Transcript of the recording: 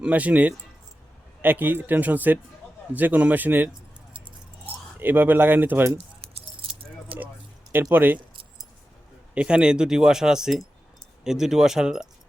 মেশিনের একই tension set, যে কোনো মেশিনের এভাবে লাগাই নিতে পারেন। এরপরে এখানে দুটি ওয়াশার আছে, এই দুটি ওয়াশার।